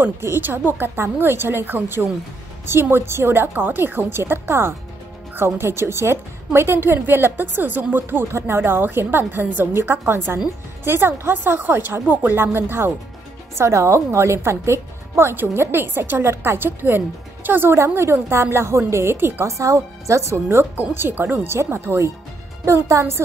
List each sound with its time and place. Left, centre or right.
0.0 s a woman's voice: right
13.6 s a woman's voice: right
17.7 s a woman's voice: right
19.4 s speech: right
20.7 s a woman's voice: right